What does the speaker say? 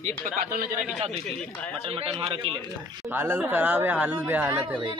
एक पातळ नजर बिछा दो मटन मटन वहाँ रखी ले। हालत खराब है, हालत बेहालत है भाई।